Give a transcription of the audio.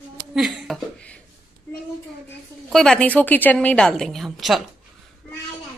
कोई बात नहीं, इसको किचन में ही डाल देंगे हम। चलो।